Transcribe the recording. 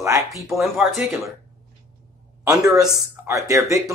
Black people in particular, under us are their victims.